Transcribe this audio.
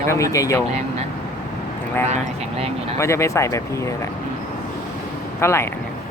ก็มีเกยโย แข็งแรงนะ แข็งแรงนะ แข็งแรงอยู่นะ ว่าจะไปใส่แบบพี่เลยแหละ อืม เท่าไหร่อันเนี้ย